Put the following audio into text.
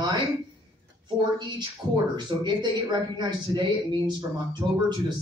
Time for each quarter. So if they get recognized today, it means from October to December.